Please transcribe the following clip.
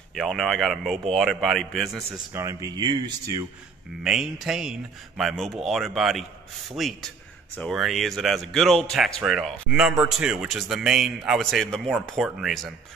Y'all know I got a mobile auto body business. This is going to be used to maintain my mobile auto body fleet. So we're going to use it as a good old tax write-off. Number two, which is the main, I would say the more important reason.